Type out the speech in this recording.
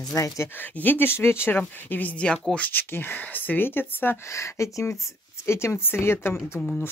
Знаете, едешь вечером, и везде окошечки светятся этим цветом. И думаю, ну.